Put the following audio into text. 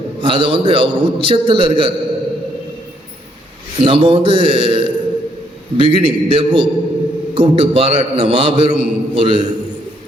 அதை வந்து அவர் உச்சத்தில் இருக்கார். நம்ம வந்து பிகினிங் டெபு கூப்பிட்டு பாராட்டின மாபெரும் ஒரு.